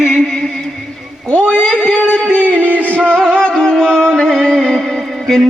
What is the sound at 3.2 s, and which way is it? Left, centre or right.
Music, centre.